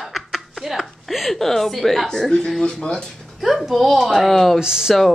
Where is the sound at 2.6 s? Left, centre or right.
Centre.